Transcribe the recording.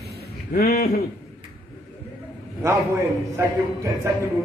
Ŋa a fo i ye, sanji 5.